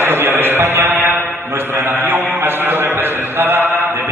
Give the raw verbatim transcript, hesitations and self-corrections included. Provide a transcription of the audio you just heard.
Historia de España, nuestra nación ha sido representada de